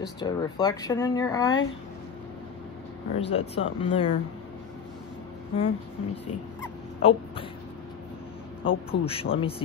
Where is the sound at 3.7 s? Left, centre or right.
Centre.